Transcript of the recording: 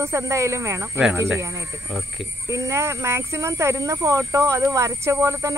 ദിവസം എന്തായാലും വേണം എനിക്ക് ചെയ്യാനായിട്ട്. പിന്നെ മാക്സിമം തരുന്ന ഫോട്ടോ അത് വരച്ച പോലെ തന്നെ.